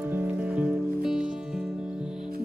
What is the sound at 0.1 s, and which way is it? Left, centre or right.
Music, centre.